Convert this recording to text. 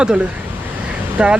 ആവത്തുള്ളൂ.